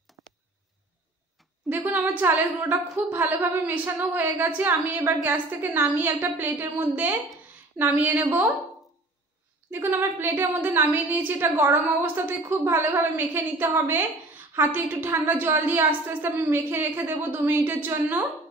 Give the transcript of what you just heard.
দেখুন, আমার চালের গুঁড়োটা খুব ভালোভাবে মেশানো হয়ে গেছে। আমি এবার গ্যাস থেকে নামিয়ে একটা প্লেটের মধ্যে নামিয়ে নেব। দেখুন, আমার প্লেটের মধ্যে নামিয়ে নিয়েছি। এটা গরম অবস্থাতে খুব ভালোভাবে মেখে নিতে হবে। হাতে একটু ঠান্ডা জল দিয়ে আস্তে আস্তে আমি মেখে রেখে দেবো 2 মিনিটের জন্য।